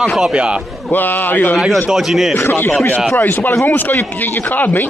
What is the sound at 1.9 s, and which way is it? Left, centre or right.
Speech, centre.